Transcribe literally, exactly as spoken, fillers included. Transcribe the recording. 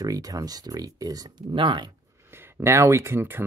three times three is nine. Now we can